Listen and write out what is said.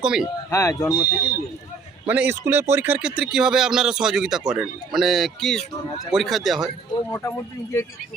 কমই। হ্যাঁ, জন্ম থেকেই। মানে স্কুলের পরীক্ষার ক্ষেত্রে কিভাবে আপনারা সহযোগিতা করেন, মানে কি পরীক্ষা দেওয়া হয়? ও মোটামুটি নিজে।